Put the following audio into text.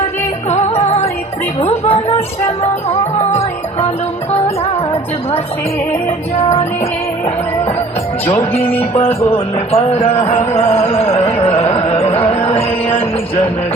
কয় ত্রিভুবন শ্যামময়, কলঙ্ক লাজ ভাসে জলে। যোগিনী পাগল পাড়া অঞ্জন।